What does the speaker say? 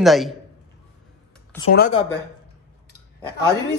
आई तो सोना कब है? आज नहीं।